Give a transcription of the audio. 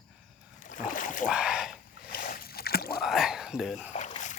ว้ายว้ายเดิน